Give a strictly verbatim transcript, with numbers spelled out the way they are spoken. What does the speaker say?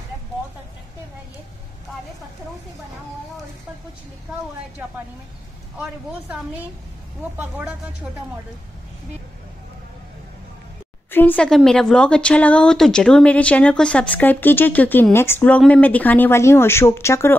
बहुत अट्रैक्टिव है, ये काले पत्थरों से बना हुआ है और इस पर कुछ लिखा हुआ है जापानी में। और वो सामने वो पगोड़ा का छोटा मॉडल। फ्रेंड्स, अगर मेरा व्लॉग अच्छा लगा हो तो ज़रूर मेरे चैनल को सब्सक्राइब कीजिए, क्योंकि नेक्स्ट व्लॉग में मैं दिखाने वाली हूँ अशोक चक्र।